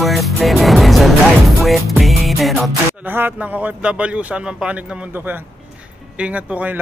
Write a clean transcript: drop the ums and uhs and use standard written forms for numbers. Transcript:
Worth living is a life with meaning. I'll do Sa lahat ng OFW, saan man panig ng mundo yan. Ingat po kayo.